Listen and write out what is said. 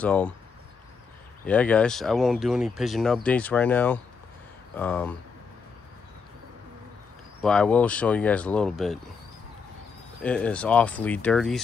So yeah, guys, I won't do any pigeon updates right now. But I will show you guys a little bit. It is awfully dirty,